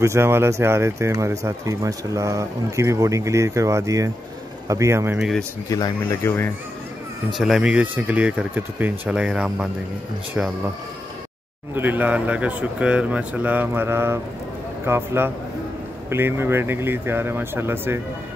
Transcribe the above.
गुजरांवाला से आ रहे थे हमारे साथी, माशाल्लाह उनकी भी बोर्डिंग क्लियर करवा दी है। अभी हम इमिग्रेशन की लाइन में लगे हुए हैं, इंशाल्लाह इमिग्रेशन क्लियर करके तो फिर इंशाल्लाह एहराम बांधेंगे इंशाअल्लाह। अल्हम्दुलिल्लाह, अल्लाह का शुक्र, माशाल्लाह हमारा काफ़िला प्लेन में बैठने के लिए तैयार है माशाल्लाह से।